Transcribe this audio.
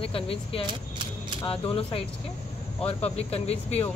Convince किया है दोनों साइड्स के और पब्लिक कन्विंस भी हो।